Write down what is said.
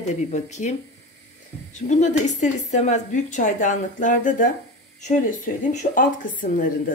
De bir bakayım. Şimdi bunda da ister istemez büyük çaydanlıklarda da şöyle söyleyeyim, şu alt kısımlarında.